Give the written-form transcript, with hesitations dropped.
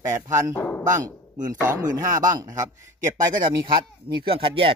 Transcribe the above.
8,000 บ้าง 12,000 15,000 บ้างนะครับ เก็บไปก็จะมีเครื่องคัดแยก